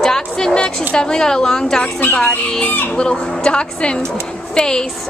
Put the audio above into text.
Dachshund mix. She's definitely got a long dachshund body, little dachshund face.